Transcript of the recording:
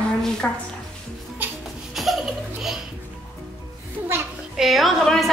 En mi casa. Bueno. Vamos a poner.